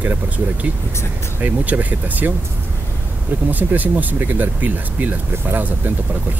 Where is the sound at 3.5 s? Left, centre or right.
Right.